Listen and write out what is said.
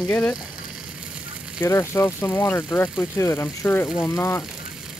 Get ourselves some water directly to it. I'm sure it will not